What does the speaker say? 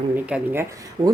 நினைக்காதீங்க.